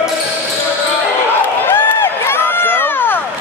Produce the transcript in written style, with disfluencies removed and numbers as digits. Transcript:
Good job, Joe.